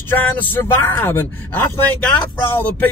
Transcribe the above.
Trying to survive. And I thank God for all the people.